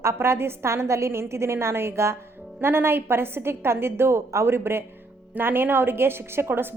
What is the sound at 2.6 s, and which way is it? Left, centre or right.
Speech, right.